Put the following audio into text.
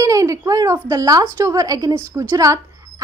Required of the last over against Gujarat.